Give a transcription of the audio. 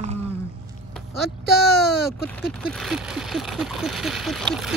Ata, kut kut kut kut kut kut kut kut kut kut.